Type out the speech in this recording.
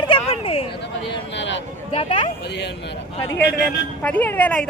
చెప్పండి. జత 17,000, 17,500.